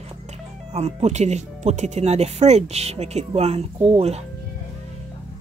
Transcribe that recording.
And put it in the fridge, make it go and cool.